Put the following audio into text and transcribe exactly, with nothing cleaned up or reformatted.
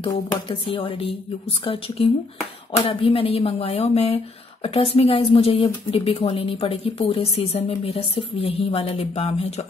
दो बॉटल्स ये already use कर चुकी हूँ और अभी मैंने ये मंगवाया और मैं trust me guys, मुझे ये डिब्बी खोलनी नहीं पड़ेगी। पूरे सीजन में मेरा सिर्फ यही वाला लिप बाम है जो।